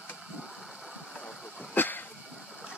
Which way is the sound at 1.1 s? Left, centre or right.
Left.